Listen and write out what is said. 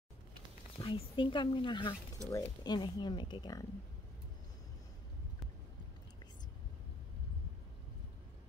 I think I'm gonna have to live in a hammock again.